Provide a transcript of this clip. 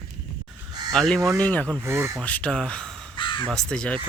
Early morning, এখন ভোর 5টা বাজতে যায়।